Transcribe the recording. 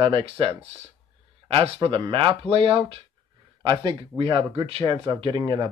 That makes sense. As for the map layout, I think we have a good chance of getting an